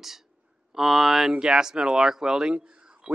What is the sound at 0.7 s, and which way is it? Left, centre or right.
Cutlery, centre.